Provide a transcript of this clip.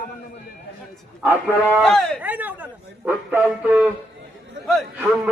আপনারা অত্যন্ত সুন্দর।